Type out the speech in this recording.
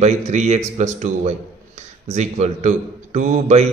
By 3x plus 2y is equal to 2 by.